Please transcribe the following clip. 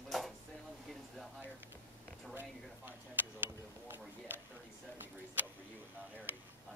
Winston-Salem. Get into the higher terrain, you're going to find temperatures a little bit warmer yet, 37 degrees so for you in Mount Airy.